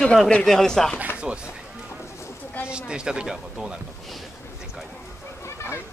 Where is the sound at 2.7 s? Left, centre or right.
Centre.